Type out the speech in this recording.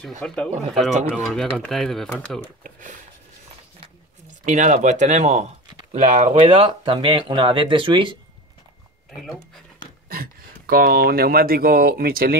Si me falta uno. Claro, lo volví a contar y me falta uno. Y nada, pues tenemos la rueda, también una DT Swiss con neumático Michelin.